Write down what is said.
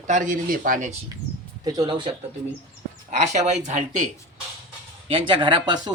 तार गेलेली आहे पाण्याची, त्याच्यावर लावू शकता तुम्ही. आशाबाई झालटे यांच्या घरापासून.